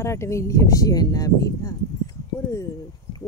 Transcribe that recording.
பாராட்ட வேண்டிய விஷயம் என்ன அப்படின்னா, ஒரு